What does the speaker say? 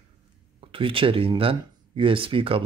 Kutu içeriğinden USB kablo.